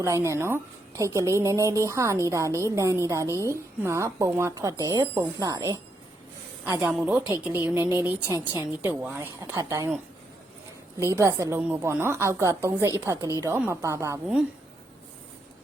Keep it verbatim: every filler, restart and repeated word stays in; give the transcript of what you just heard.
လိုက်နဲ့နော်။ထိပ်ကလေးနည်းနည်းလေးဟနေတာလေးလန်နေတာလေးမှပုံကထွက်တယ်ပုံလှတယ်။အားကြောင့်မို့လို့ထိပ်ကလေးကိုနည်းနည်းလေးချန်ချန်ပြီးတုပ်သွားတယ်အဖတ်တိုင်းကိုလေးဘက်စလုံးကိုပေါ့နော်။အောက်ကသုံးစိတ်အဖတ်ကလေးတော့မပါပါဘူး။